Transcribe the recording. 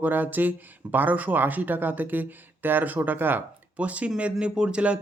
করা যাচ্ছে 1280 টাকা থেকে 1300 টাকা। পশ্চিম মেদিনীপুর জেলার।